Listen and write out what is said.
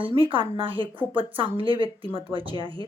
वाल्मिक अण्णा हे खूपच चांगले व्यक्तिमत्वाचे आहेत.